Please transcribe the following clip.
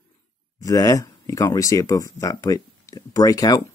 there. You can't really see above that bit. Breakout.